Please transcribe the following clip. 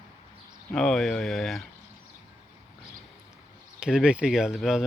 Oy oy oy. Kelebek de geldi. Biraz.